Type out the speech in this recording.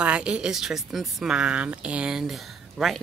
It is Tristan's mom, and right